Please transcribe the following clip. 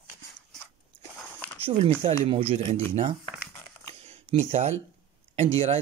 شوف المثال اللي موجود عندي هنا. مثال عندي.